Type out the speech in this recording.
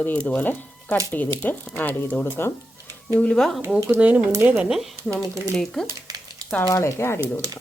ഇതുപോലെ കട്ട് ചെയ്തിട്ട് ആഡ് ചെയ്ത് കൊടുക്കാം. ഇനി ഉലുവ മൂക്കുന്നതിന് മുന്നേ തന്നെ നമുക്കിതിലേക്ക് സവാളയൊക്കെ ആഡ് ചെയ്ത് കൊടുക്കാം.